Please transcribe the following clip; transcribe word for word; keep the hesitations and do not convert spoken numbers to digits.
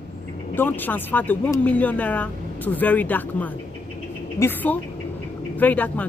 Don transfer the one million naira to Very Dark Man. Before Very Dark Man.